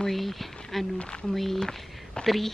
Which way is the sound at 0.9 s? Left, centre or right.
Left.